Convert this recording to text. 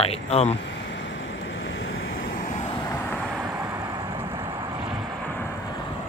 Right,